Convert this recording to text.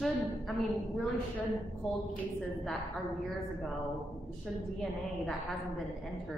Really should cold cases that are years ago, should DNA that hasn't been entered